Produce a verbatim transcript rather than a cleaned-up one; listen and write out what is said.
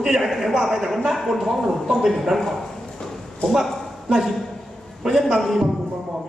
จะใหญ่แค่ไหนว่าไปแต่ว่าณบนท้องถนนต้องเป็นแบบนั้นก่อน ผมว่าน่าคิด เพราะฉะนั้นบางทีบางมุมบางมอง